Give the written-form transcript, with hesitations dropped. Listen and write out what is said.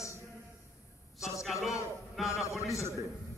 Σας καλώ να αναφωνήσετε.